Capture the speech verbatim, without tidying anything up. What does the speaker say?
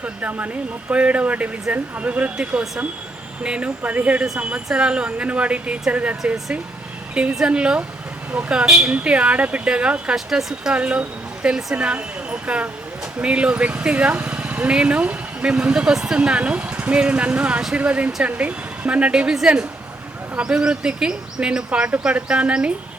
వద్దామని ముప్పై ఏడవ డివిజన్ అభివృద్ధి కోసం నేను పదిహేడు సంవత్సరాలు అంగన్వాడీ టీచర్గా చేసి డివిజన్లో ఒక ఇంటి ఆడబిడ్డగా కష్ట సుఖాల్లో తెలిసిన ఒక మీలో వ్యక్తిగా నేను మీ ముందుకు వస్తున్నాను. మీరు నన్ను ఆశీర్వదించండి. మన డివిజన్ అభివృద్ధికి నేను పాటుపడతానని.